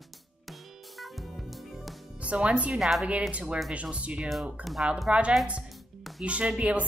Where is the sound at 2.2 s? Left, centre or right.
Right.